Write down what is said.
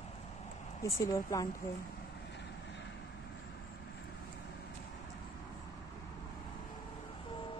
ये silver plant है।